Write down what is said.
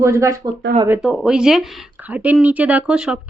গোছগাছ করতে হবে। তো ওই যে খাটের নিচে দেখো সব।